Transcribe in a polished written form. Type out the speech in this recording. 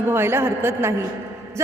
अनुभवायला हरकत नाही.